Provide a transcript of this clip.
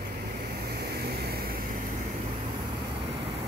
(no speech)